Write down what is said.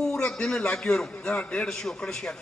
पूरा दिन लाग्यो रहूं, जणा 150 कलसिया।